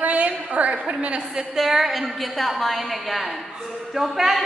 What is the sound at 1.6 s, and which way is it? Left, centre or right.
A woman's voice, centre.